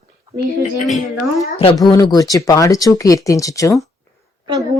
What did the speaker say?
మీ హృదయములలో ప్రభువును గూర్చి పాడుచూ కీర్తించుచు. ప్రభు.